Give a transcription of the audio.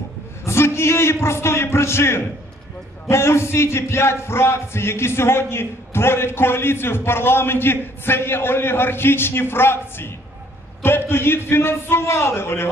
З однієї простої причини. Бо усі ті 5 фракцій, які сьогодні творять коаліцію в парламенті, це є олігархічні фракції. Тобто їх фінансували олігархи.